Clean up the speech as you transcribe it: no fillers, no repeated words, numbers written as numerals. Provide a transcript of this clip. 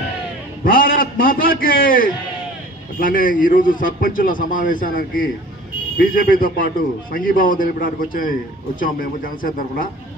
భారత్ మాతాకి. అట్లానే ఈరోజు సర్పంచుల సమావేశానికి బీజేపీతో పాటు సంఘీభావం తెలిపడానికి వచ్చాం మేము జనసేన తరఫున.